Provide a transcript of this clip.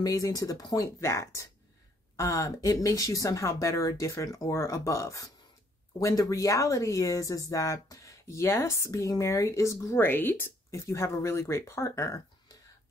Amazing to the point that it makes you somehow better or different or above. When the reality is that, yes, being married is great if you have a really great partner.